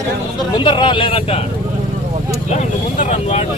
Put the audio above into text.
ముందర రా, లేదంట ముందర.